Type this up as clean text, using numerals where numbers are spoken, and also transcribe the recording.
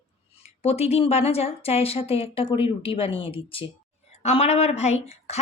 প্রতিদিন বানাজা চায়ের সাথে একটা করে রুটি বানিয়ে দিচ্ছে। আমার আবার ভাই।